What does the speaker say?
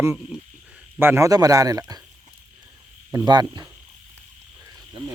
บ้านเฮาธรรมดานี่แหละ มันบ้าน